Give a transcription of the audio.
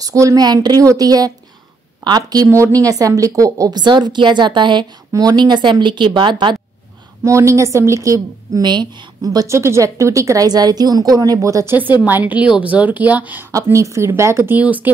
School में entry होती है, आपकी मॉर्निंग असेंबली को ऑब्जर्व किया जाता है। मॉर्निंग असेंबली के बाद मॉर्निंग असेंबली के में बच्चों की जो एक्टिविटी कराई जा रही थी उनको उन्होंने बहुत अच्छे से माइन्यूटली ऑब्जर्व किया, अपनी फीडबैक दी। उसके।